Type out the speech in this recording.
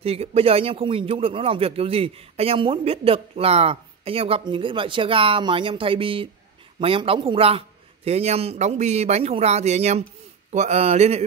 Thì bây giờ anh em không hình dung được nó làm việc kiểu gì. Anh em muốn biết được là anh em gặp những cái loại xe ga mà anh em thay bi mà anh em đóng không ra, thì anh em đóng bi bánh không ra thì anh em liên hệ.